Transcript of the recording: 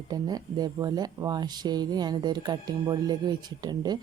തന്നെ ഇതേപോലെ വാഷ് ചെയ്ത് ഞാനിതൊരു കട്ടിംഗ് ബോർഡിലേക്ക് വെച്ചിട്ടുണ്ട്.